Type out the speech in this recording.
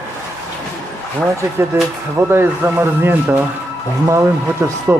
W momencie, kiedy woda jest zamarznięta w małym chociaż stopniu,